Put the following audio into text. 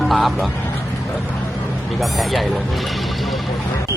ตาบเหรอ นี่ก็แพะใหญ่เลย